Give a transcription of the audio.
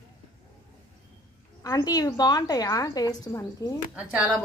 అంటే ఇవి బాగుంటాయా టేస్ట్ మనకి? చాలా.